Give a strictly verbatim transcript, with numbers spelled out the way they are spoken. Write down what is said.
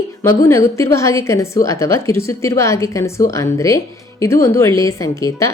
ಮಗು ನಗುತ್ತಿರುವ ಹಾಗೆ ಕನಸು ಅಥವಾ ಕಿರುಚುತ್ತಿರುವ ಹಾಗೆ ಕನಸು ಅಂದ್ರೆ ಇದು ಒಂದು ಒಳ್ಳೆಯ ಸಂಕೇತ.